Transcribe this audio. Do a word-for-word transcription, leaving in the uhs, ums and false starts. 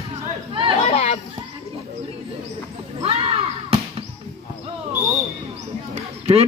Poin.